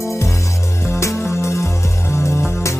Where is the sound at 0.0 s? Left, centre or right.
Left.